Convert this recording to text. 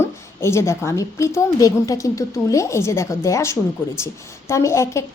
এই যে দেখো আমি প্রীতম বেগুনটা কিন্তু তুলে এই যে দেখো দেয়া শুরু করেছি। তো আমি এক এক।